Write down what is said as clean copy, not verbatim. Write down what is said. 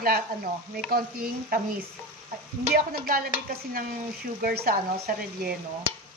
May konting tamis. Hindi ako naglalagay kasi ng sugar sa relleno.